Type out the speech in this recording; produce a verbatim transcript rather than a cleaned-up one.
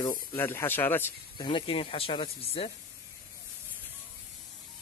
لهاد الحشرات. هنا كاينين الحشرات بزاف.